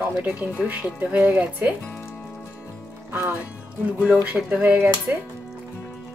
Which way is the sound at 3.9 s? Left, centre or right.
Right.